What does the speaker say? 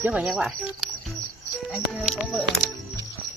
Trước rồi nha các bạn. Anh chưa có vợ rồi.